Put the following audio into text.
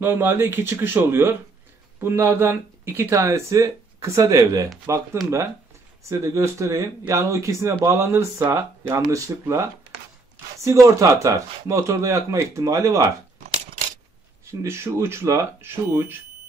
Normalde iki çıkış oluyor. Bunlardan iki tanesi kısa devre. Baktım ben. Size de göstereyim. Yani o ikisine bağlanırsa yanlışlıkla sigorta atar. Motorda yakma ihtimali var. Şimdi şu uçla şu uç.